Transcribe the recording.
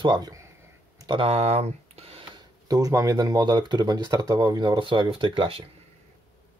Tadam! Tu już mam jeden model, który będzie startował w Inowrocławiu w tej klasie.